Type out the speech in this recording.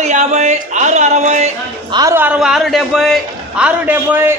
50, 6 60, 6 60, 6 70, 6 70.